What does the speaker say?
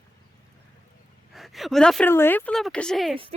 Вона прилипла, покажи.